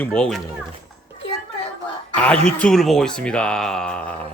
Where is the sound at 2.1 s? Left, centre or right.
Centre.